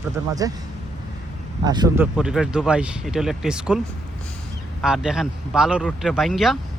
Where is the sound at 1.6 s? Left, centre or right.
Centre.